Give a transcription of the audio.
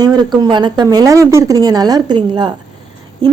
அனைவருக்கும் வணக்கம். எல்லாரும் எப்படி இருக்கிறீங்க? நல்லா இருக்கிறீங்களா?